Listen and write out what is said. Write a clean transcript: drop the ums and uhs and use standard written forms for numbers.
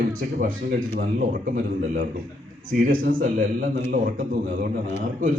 ഉച്ചയ്ക്ക് ഭക്ഷണം കഴിച്ചിട്ട് നല്ല ഉറക്കം വരുന്നുണ്ട് എല്ലാവർക്കും. സീരിയസ്നെസ് അല്ല, എല്ലാം നല്ല ഉറക്കം തോന്നുക. അതുകൊണ്ടാണ് ആർക്കും ഒരു